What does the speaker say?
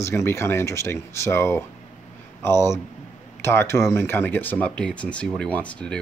Is going to be kind of interesting. So I'll talk to him and kind of get some updates and see what he wants to do.